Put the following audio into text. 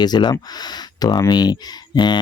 গেছিলাম। তো আমি।